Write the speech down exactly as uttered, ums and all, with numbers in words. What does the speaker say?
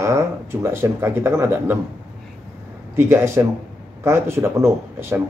Jumlah S M K kita kan ada enam. Tiga S M K itu sudah penuh. S M